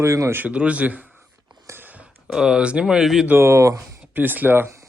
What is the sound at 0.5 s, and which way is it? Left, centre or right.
Speech, centre.